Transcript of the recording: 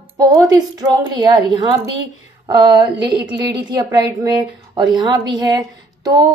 बहुत ही स्ट्रांगली यार, यहाँ भी एक लेडी थी अपराइट में और यहाँ भी है। तो।